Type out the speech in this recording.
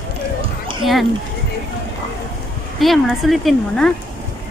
Yan. Ayan mo na, sulitin mo na.